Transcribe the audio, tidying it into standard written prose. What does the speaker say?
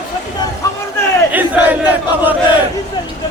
খবর দে। ইসরায়েলের খবর দে।